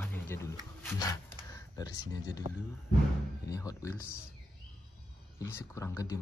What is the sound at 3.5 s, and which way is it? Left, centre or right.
Speech, centre.